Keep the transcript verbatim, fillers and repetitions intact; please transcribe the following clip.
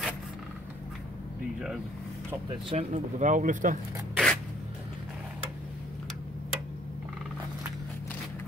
These are over top dead centre with the valve lifter.